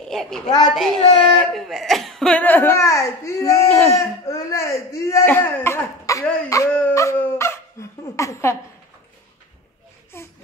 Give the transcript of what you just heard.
Happy birthday. Happy birthday.